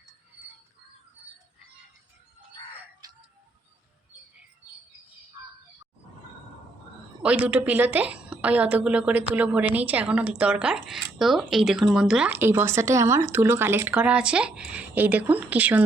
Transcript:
ওই দুটো পিলোতে ওই অতগুলো করে তুলো ভরে নিয়েছি, এখনও দরকার। তো এই দেখুন বন্ধুরা, এই বস্তাটায় আমার তুলো কালেক্ট করা আছে। এই দেখুন কি সুন্দর।